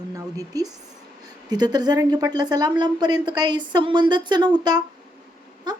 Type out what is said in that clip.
नाव देतीस? तिथं तर जरांगे पाटलाचा लांब लांबपर्यंत काही संबंधच नव्हता. हां?